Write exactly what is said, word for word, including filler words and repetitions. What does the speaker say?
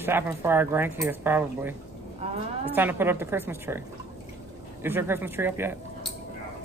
Shopping for our grandkids, probably. It's time to put up the Christmas tree. Is your Christmas tree up yet?